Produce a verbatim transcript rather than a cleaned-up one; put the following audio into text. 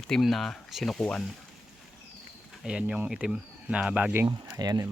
Itim na sinukuan. Ayan yung itim na baging. Ayan.